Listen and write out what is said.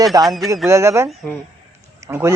ডান দিকে ঘুরে যাবেন। ঘুরে।